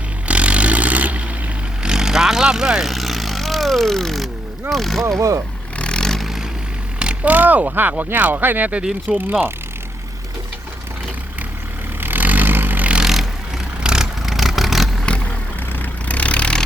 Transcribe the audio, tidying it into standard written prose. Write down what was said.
กลางลำเลย เออ ง่องเพอเวอร์ โอ้ ฮากบักยาว ไคแน่แต่ดินซุ่มเนาะ